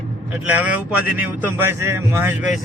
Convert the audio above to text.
એટલે હવે ઉપાધિ નહીં. ઉત્તમભાઈ છે, મહેશભાઈ છે.